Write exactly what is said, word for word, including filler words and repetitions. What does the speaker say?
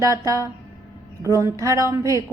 দাতা। গ্রন্থারম্ভে।